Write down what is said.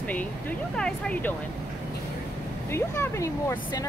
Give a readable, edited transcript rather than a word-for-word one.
Me, do you guys, how you doing? Do you have any more center